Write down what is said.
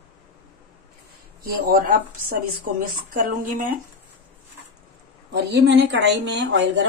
ये। और अब सब इसको मिक्स कर लूंगी मैं। और ये मैंने कढ़ाई में ऑयल गरम।